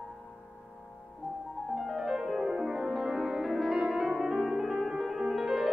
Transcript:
(no speech)